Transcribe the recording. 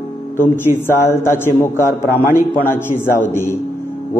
तुमची चाल ताचे मुखार प्रामाणीकपणाची जावं दी.